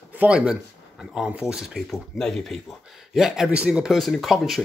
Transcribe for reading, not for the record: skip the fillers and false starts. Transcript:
Firemen and armed forces people, Navy people. Yeah, every single person in Coventry.